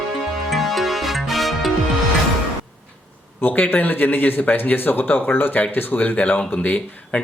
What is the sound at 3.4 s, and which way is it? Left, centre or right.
Speech, left.